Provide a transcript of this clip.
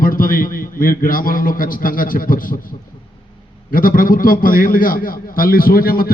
పడుతుంది. మీరు గ్రామాలలో ఖచ్చితంగా చెప్పొచ్చు. గత ప్రభుత్వం 10 ఏళ్లుగా తల్లి సోనియమ్మ.